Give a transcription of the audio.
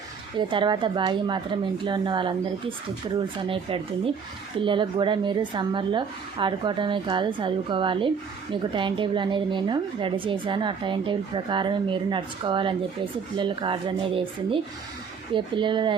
ఇక తర్వాత బాగి మాత్రం ఇంట్లో ఉన్న వాళ్ళందరికీ స్ట్రిక్ట్ రూల్స్ అనేవి పెడుతుంది. పిల్లలకు కూడా మీరు సమ్మర్లో ఆడుకోవటమే కాదు చదువుకోవాలి, మీకు టైం టేబుల్ అనేది నేను రెడీ చేశాను, ఆ టైం టేబుల్ ప్రకారమే మీరు నడుచుకోవాలని చెప్పేసి పిల్లలకు ఆర్డర్ అనేది వేస్తుంది. ఇక పిల్లలు.